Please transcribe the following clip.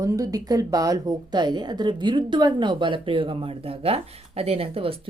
ಒಂದು ದಿಕ್ಕಲ್ಲಿ ಬಾಲ್ ಹೋಗ್ತಾ ಇದೆ, ಅದರ ವಿರುದ್ಧವಾಗಿ ನಾವು ಬಲ ಪ್ರಯೋಗ ಮಾಡಿದಾಗ ಅದೇನಾಗ್ತದೆ? ವಸ್ತು.